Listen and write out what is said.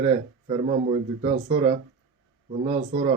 Ferman buyurduktan sonra bundan sonra.